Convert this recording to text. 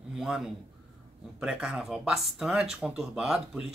Um ano, um pré-carnaval bastante conturbado, politicamente.